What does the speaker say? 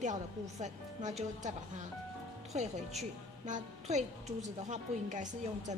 掉的部分，那就再把它退回去。那退珠子的话，不应该是用针。